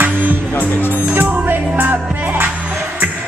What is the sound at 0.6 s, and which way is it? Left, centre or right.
Speech, left.